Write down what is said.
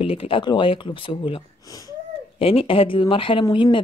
لك الأكل وغياكلوا بسهولة. يعني هاد المرحلة مهمة.